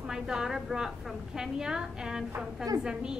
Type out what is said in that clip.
My daughter brought from Kenya and from Tanzania.